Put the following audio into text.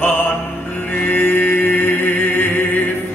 Kan bli.